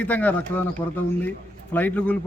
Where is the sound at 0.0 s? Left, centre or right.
Centre.